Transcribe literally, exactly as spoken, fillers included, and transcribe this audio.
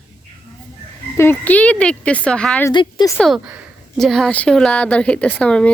তুমি কি দেখতেছো? হাঁস দেখতেছো? যে হাঁসে হলো আদার খাইতেছে আমার মেয়ে।